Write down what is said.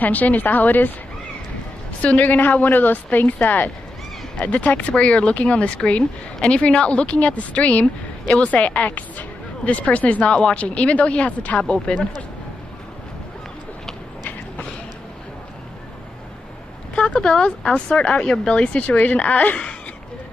Attention, is that how it is? Soon they're gonna have one of those things that detects where you're looking on the screen, and if you're not looking at the stream, it will say X. This person is not watching, even though he has the tab open. Taco Bell's, I'll sort out your belly situation.